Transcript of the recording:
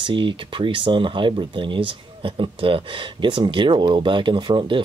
Capri Sun hybrid thingies and get some gear oil back in the front diff.